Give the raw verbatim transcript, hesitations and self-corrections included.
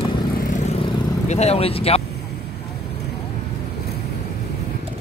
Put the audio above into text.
Cứ thấy ông đi kéo.